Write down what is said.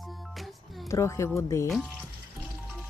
Трохи води.